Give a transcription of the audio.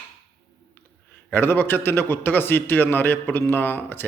ഇടതുപക്ഷത്തിന്റെ കുത്തക സീറ്റ് എന്നറിയപ്പെടുന്ന.